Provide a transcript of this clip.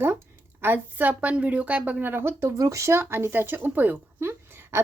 आजचा आपण व्हिडिओ काय बघणार आहोत, तो वृक्ष आणि त्याचे उपयोग.